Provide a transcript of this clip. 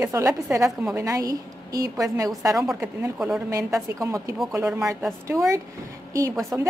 Que son lapiceras como ven ahí. Y pues me gustaron porque tiene el color menta, así como tipo color Martha Stewart. Y pues son de